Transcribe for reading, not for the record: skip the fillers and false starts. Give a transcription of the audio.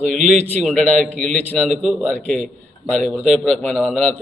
ఇల్లు ఇచ్చి ఉండడానికి ఇల్లు ఇచ్చినందుకు వారికి మరి హృదయపూర్వకమైన వందనాలు.